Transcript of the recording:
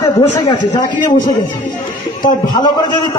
বসে গেছে, জাঁকিয়ে বসে গেছে। তাই ভালো করে যদি।